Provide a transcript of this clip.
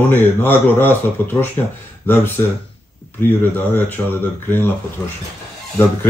Je naglo rasla potrošnja da bi se privreda ojačala, da bi krenula potrošnja. Da bi